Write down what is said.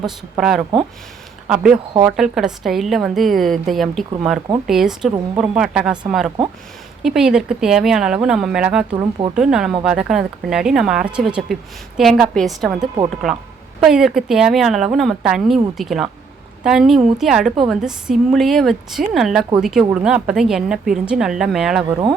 சூப்பராக இருக்கும். அப்படியே ஹோட்டல் கடை ஸ்டைலில் வந்து இந்த எம்டி குருமா இருக்கும். டேஸ்ட்டு ரொம்ப ரொம்ப அட்டகாசமாக இருக்கும். இப்போ இதற்கு தேவையான அளவு நம்ம மிளகாத்தூளும் போட்டு நம்ம வதக்கினதுக்கு பின்னாடி நம்ம அரைச்சி வச்ச தேங்காய் பேஸ்ட்டை வந்து போட்டுக்கலாம். இப்போ இதற்கு தேவையான அளவு நம்ம தண்ணி ஊற்றிக்கலாம். தண்ணி ஊற்றி அடுப்பை வந்து சிம்லேயே வச்சு நல்லா கொதிக்க விடுங்க. அப்போ தான் எண்ணெய் பிரிஞ்சு நல்லா மேலே வரும்.